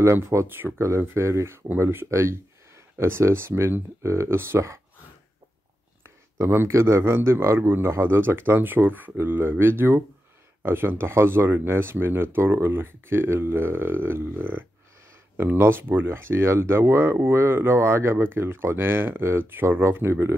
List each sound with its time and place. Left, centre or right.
0.0 s speech: right
6.5 s speech: right